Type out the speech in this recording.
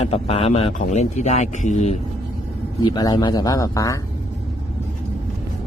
ป๊าป๊ามาของเล่นที่ได้คือ หยิบอะไรมาจากบ้านป๊าป๊า